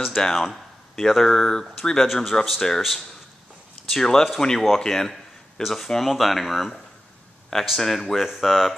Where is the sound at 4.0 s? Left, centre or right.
Centre.